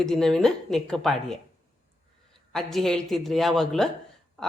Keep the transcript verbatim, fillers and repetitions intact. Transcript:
ದಿನವಿನ neck ಪಾಡಿಯೆ. ಅಜ್ಜಿ ಹೇಳ್ತಿದ್ರು ಯಾವಾಗಲೂ.